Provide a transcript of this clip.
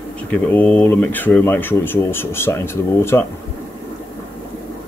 So give it all a mix through, make sure it's all sort of sat into the water.